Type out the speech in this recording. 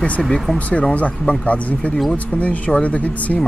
Perceber como serão as arquibancadas inferiores quando a gente olha daqui de cima.